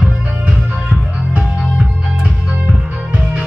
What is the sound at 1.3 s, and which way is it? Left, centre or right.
Music, right.